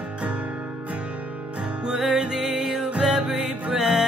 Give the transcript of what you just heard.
Worthy of every breath.